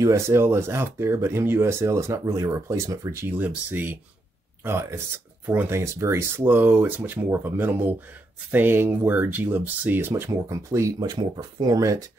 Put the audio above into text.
MUSL is out there, but MUSL is not really a replacement for glibc. It's, for one thing, it's very slow. It's much more of a minimal thing, where glibc is much more complete, much more performant.